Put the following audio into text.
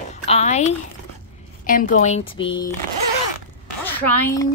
I am going to be trying